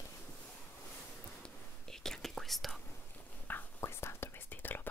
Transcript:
E che anche questo, ah, quest'altro vestito lo